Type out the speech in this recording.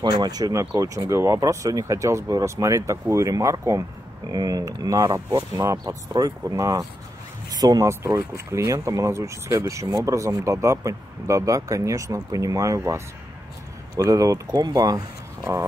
Смотрим очередной коучинговый вопрос. Сегодня хотелось бы рассмотреть такую ремарку на рапорт, на подстройку, на сонастройку с клиентом. Она звучит следующим образом. Да-да, да-да, конечно, понимаю вас. Вот это вот комбо.